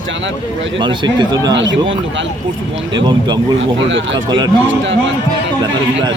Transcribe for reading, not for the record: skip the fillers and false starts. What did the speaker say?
মানুষের চেতনা আসুক এবং জঙ্গলমহল রক্ষা করার যে ব্যাপারগুলো।